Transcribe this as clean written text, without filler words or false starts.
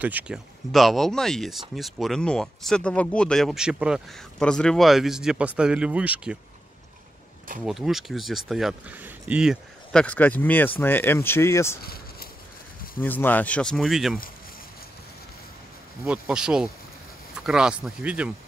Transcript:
Бухточке. Да, волна есть, не спорю, но с этого года я вообще прозреваю, везде поставили вышки. Вот, вышки везде стоят. И, так сказать, местное МЧС, не знаю, сейчас мы увидим. Вот пошел в красных, видим.